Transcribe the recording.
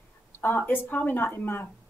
It's probably not in my